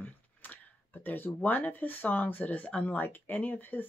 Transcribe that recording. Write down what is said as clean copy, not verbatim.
But there's one of his songs that is unlike any of his